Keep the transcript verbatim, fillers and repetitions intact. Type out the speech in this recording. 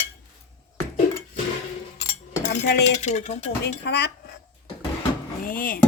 ตำทะเลสูตรของผมเองครับ นี่